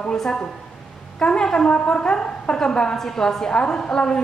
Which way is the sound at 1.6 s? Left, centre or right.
Left.